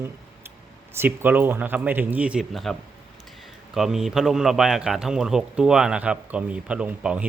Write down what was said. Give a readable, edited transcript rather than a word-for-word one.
10กว่าโลนะครับไม่ถึง 20 นะครับ ก็มีพัดลมระบายอากาศทั้งหมด 6 ตัวนะครับ ก็มีพัดลมเป่า